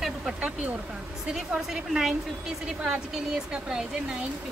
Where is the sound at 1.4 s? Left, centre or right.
Centre.